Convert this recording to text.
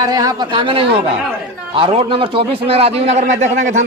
यहाँ पर काम नहीं होगा। और रोड नंबर 24 में राजीव नगर में देख लेंगे।